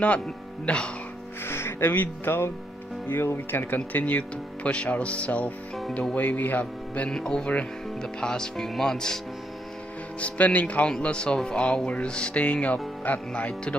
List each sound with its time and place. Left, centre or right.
1.4 s speech: left; by 9.2 s centre
10.2 s speech: left